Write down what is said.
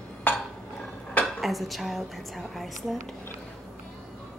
As a child, that's how I slept.